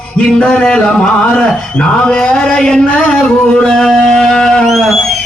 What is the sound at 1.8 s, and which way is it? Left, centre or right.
Speech, centre.